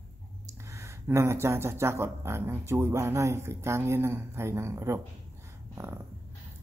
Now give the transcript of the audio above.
និងអាចារ្យចាស់ចាស់គាត់អាចនឹងជួយបានហើយកិច្ចការងារហ្នឹងហើយនឹងរក។